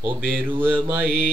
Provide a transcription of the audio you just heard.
ඔබේ රුවමයි.